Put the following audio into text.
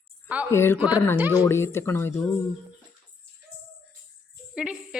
ಹೇಳ್ಕೊಟ್ರೆ ನನಗೆ ಹೊಡೆಯುತ್ತೆ ಕಣೋ ಇದು. ಇಡಿ.